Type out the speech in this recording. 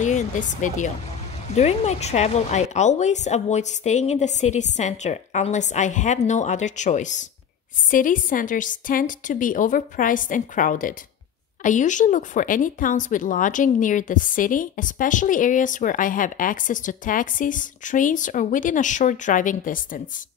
In this video. During my travel, I always avoid staying in the city center unless I have no other choice. City centers tend to be overpriced and crowded. I usually look for any towns with lodging near the city, especially areas where I have access to taxis, trains, or within a short driving distance.